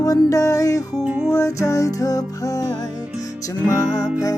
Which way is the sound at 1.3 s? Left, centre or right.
Left.